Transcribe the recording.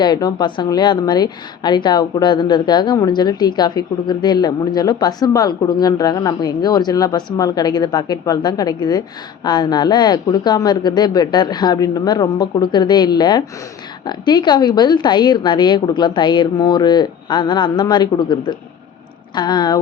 ஆகிட்டோம். பசங்களையும் அந்த மாதிரி அடிக்ட் ஆகக்கூடாதுன்றதுக்காக முடிஞ்சளவு டீ காஃபி கொடுக்குறதே இல்லை. முடிஞ்சளவு பசும்பால் கொடுங்கன்றாங்க. நம்ம எங்கே ஒரிஜினலாக பசும்பால் கிடைக்கிது? பாக்கெட் பால் தான் கிடைக்கிது. அதனால் கொடுக்காம இருக்கிறதே பெட்டர் அப்படின்ற மாதிரி ரொம்ப கொடுக்குறதே இல்லை. டீ காஃபிக்கு பதில் தயிர் நிறைய கொடுக்கலாம். தயிர், மோர், அதனால் அந்த மாதிரி கொடுக்குறது.